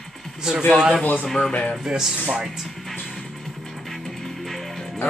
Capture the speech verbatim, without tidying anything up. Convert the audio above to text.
Survive Daily Double is a merman. This fight.